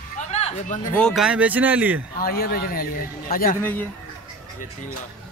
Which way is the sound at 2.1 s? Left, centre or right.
Left.